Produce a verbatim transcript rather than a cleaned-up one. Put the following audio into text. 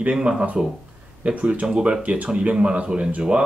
이백만 화소 에프 일 점 구 밝기의 천이백만 화소 렌즈와.